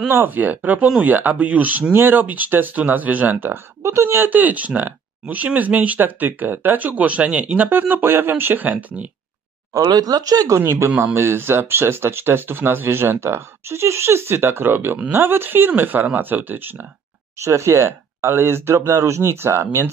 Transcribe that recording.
Panowie, proponuję, aby już nie robić testu na zwierzętach, bo to nieetyczne. Musimy zmienić taktykę, dać ogłoszenie i na pewno pojawią się chętni. Ale dlaczego niby mamy zaprzestać testów na zwierzętach? Przecież wszyscy tak robią, nawet firmy farmaceutyczne. Szefie, ale jest drobna różnica między